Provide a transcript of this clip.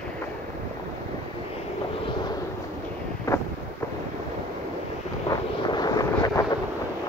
(no speech)